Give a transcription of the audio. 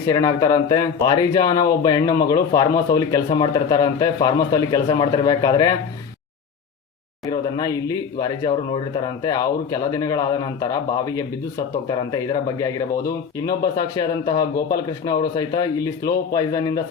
ಶರಣಾಗ್ತಾರಂತೆ. ವಾರಿಜಾ ಅನ್ನೋ ಒಬ್ಬ ಹೆಣ್ಣು ಮಗಳು ಫಾರ್ಮ್ ಹೌಸ್ ಅಲ್ಲಿ ಕೆಲಸ ಮಾಡ್ತಿರ್ತಾರಂತೆ. ಫಾರ್ಮ್ ಹೌಸ್ ಅಲ್ಲಿ ಕೆಲಸ ಮಾಡ್ತಿರ್ಬೇಕಾದ್ರೆ ಇರೋದನ್ನ ಇಲ್ಲಿ ವಾರಿಜಾ ಅವರು ನೋಡಿರ್ತಾರಂತೆ. ಅವರು ಕೆಲ ದಿನಗಳಾದ ನಂತರ ಬಾವಿಗೆ ಬಿದ್ದು ಸತ್ತೋಗ್ತಾರಂತೆ. ಇದರ ಬಗ್ಗೆ ಆಗಿರಬಹುದು. ಇನ್ನೊಬ್ಬ ಸಾಕ್ಷಿಯಾದಂತಹ ಗೋಪಾಲ್ ಕೃಷ್ಣ ಅವರು ಸಹಿತ ಇಲ್ಲಿ ಸ್ಲೋ ಪಾಯ್ಸನ್ ಇಂದ.